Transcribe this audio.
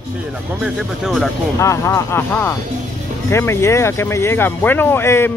Sí, la cumbia siempre estuvo la cumbia. Ajá, ajá. ¿Qué me llega? ¿Qué me llega? Bueno,